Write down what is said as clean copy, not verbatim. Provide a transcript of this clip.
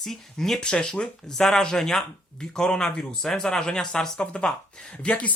Nie przeszły zarażenia koronawirusem, zarażenia SARS-CoV-2. W jaki